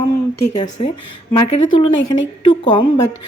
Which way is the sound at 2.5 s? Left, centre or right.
Centre.